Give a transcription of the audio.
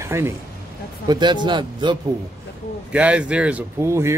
Tiny. But that's not the pool. The pool. Guys, there is a pool here.